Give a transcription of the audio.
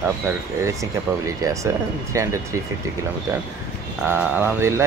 আপনার racing capability আছে, 300-350 kilometre. আলহামদুলিল্লাহ।